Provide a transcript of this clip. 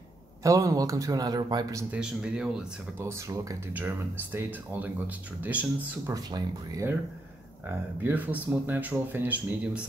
Hello and welcome to another pipe presentation video. Let's have a closer look at the German estate Oldengutt Tradition Super Flame Gruyere. Beautiful smooth natural finish, medium